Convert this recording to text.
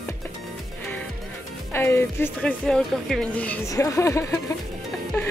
Elle est plus stressée encore que Midi, je suis sûre.